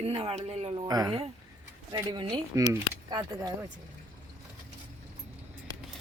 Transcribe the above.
சின்ன வடலையில் உள்ள ஓலையை ரெடி பண்ணி காற்றுக்காக வச்சுருக்கேன்.